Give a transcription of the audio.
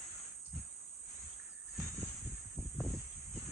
(no speech)